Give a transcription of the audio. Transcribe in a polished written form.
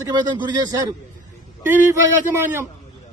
వేదనకు గురి చేశారు. TV5 యాజమాన్యం.